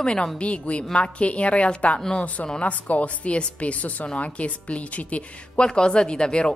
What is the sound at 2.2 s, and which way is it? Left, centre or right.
A woman's voice, left.